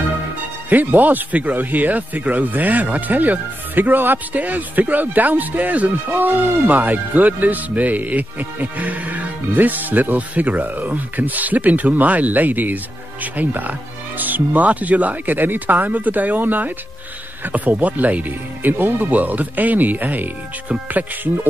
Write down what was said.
It was Figaro here, Figaro there, I tell you. Figaro upstairs, Figaro downstairs, and oh my goodness me. This little Figaro can slip into my lady's chamber, smart as you like, at any time of the day or night. For what lady in all the world of any age, complexion,